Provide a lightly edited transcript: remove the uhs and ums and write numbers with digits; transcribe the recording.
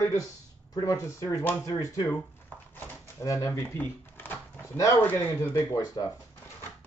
Just pretty much just Series 1, Series 2, and then MVP. So now we're getting into the big boy stuff.